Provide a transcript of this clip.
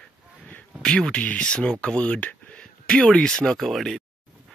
Beauty snow covered, beauty snow covered.